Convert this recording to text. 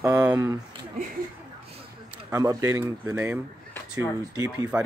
I'm updating the name to DP Fighting.